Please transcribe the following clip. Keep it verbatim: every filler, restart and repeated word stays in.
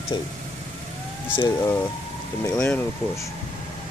Take. You said uh the McLaren or the Porsche?